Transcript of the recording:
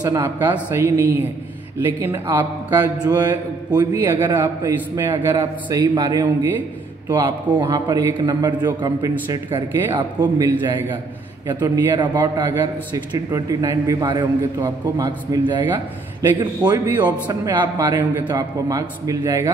आपका सही नहीं है, लेकिन आपका जो है कोई भी अगर आप इसमें अगर आप सही मारे होंगे तो आपको वहाँ पर एक नंबर जो कंपेंसेट करके आपको मिल जाएगा, या तो नियर अबाउट अगर 1629 भी मारे होंगे तो आपको मार्क्स मिल जाएगा, लेकिन कोई भी ऑप्शन में आप मारे होंगे तो आपको मार्क्स मिल जाएगा।